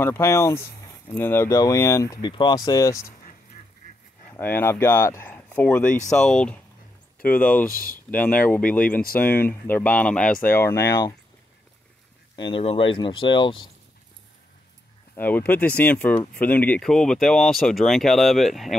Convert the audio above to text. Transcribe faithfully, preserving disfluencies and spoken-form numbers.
hundred pounds, and then they'll go in to be processed. And I've got four of these sold. Two of those down there will be leaving soon. They're buying them as they are now, and they're gonna raise them themselves. Uh, we put this in for, for them to get cool, but they'll also drink out of it. And